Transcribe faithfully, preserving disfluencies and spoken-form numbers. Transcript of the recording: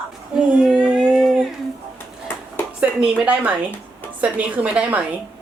โอ้ เซตนี้ไม่ได้ไหม เซตนี้คือไม่ได้ไหม